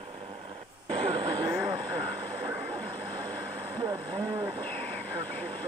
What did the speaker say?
РПГ. 5-9, как всегда.